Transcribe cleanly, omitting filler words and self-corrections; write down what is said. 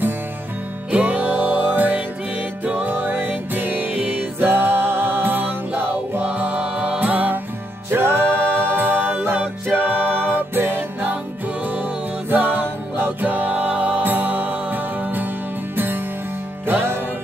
2020 zang lawa, chalak chapen nang pu zang lau ta. Kan